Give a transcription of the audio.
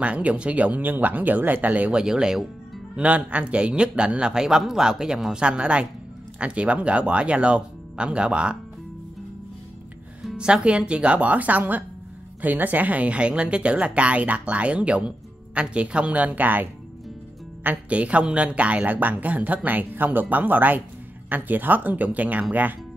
Mà ứng dụng sử dụng nhưng vẫn giữ lại tài liệu và dữ liệu. Nên anh chị nhất định là phải bấm vào cái dòng màu xanh ở đây. Anh chị bấm gỡ bỏ Zalo, bấm gỡ bỏ. Sau khi anh chị gỡ bỏ xong á thì nó sẽ hiện lên cái chữ là cài đặt lại ứng dụng. Anh chị không nên cài. Anh chị không nên cài lại bằng cái hình thức này, không được bấm vào đây. Anh chị thoát ứng dụng chạy ngầm ra.